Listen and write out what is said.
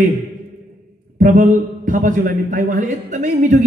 प्रबल थापाज्यूलाई निम्ताए। उहाँले एकदमै मिठो।